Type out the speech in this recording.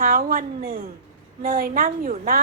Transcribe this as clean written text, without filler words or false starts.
ช้าวันหนึ่ง เนยนั่งอยู่หน้า